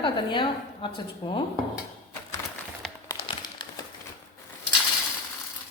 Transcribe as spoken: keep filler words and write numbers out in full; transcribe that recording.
தனியாக அரைச்சி வச்சுக்குவோம்.